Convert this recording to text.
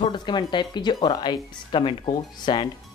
छोटा सा comment type कीजिए और इस कमेंट को सेंड।